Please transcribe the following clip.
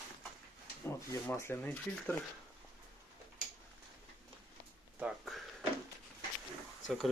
От є масляний фільтр. Так. Це.